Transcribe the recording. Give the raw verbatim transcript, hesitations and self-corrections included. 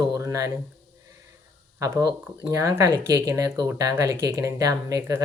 ചോറുണ്ണാൻ. അപ്പോൾ ഞാൻ കലക്കി വയ്ക്കണ കൂട്ടാൻ കലക്കി വയ്ക്കണ എന്റെ അമ്മയൊക്കെ.